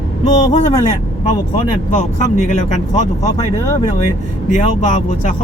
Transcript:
โง่เพราะฉะนั้นแหละบ่าวขอเนี่ยบอกคำนี้กันแล้วกันขอถูกขออภัยเด้อพี่น้องเอ้ยเดี๋ยวบ่าวจะขอ